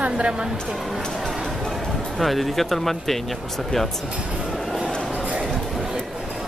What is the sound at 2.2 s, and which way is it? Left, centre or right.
Speech, centre.